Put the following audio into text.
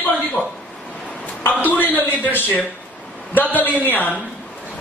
Po, hindi po. Ang tunay na leadership, dadalhin yan.